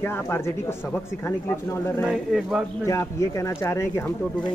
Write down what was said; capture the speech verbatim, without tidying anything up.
क्या आप आरजेडी को सबक सिखाने के लिए चुनाव लड़ रहे हैं? एक बात क्या आप ये कहना चाह रहे हैं कि हम तो डूबेंगे?